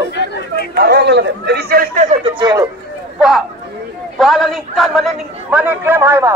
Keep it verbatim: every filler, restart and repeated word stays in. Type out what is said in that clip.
Initial stage ke cheng lo. Pa pa la ning kan mane ning mane claim hai ma.